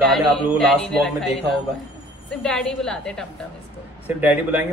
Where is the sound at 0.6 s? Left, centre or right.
Centre.